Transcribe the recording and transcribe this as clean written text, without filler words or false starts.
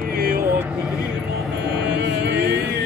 Οκλίνομεν.